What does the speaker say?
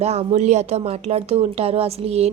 అమూల్యతో మాట్లాడుతూ ఉంటారు. అసలు.